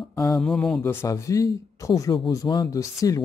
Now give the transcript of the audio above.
À un moment de sa vie, trouve le besoin de s'éloigner.